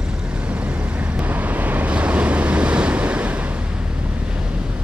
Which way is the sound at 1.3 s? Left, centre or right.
Right.